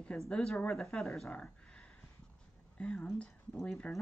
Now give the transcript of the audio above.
Because those are where the feathers are. And believe it or